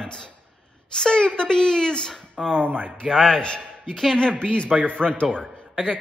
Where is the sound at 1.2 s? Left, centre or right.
Left.